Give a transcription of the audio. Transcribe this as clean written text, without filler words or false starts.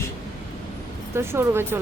তো শোরুমে চলে।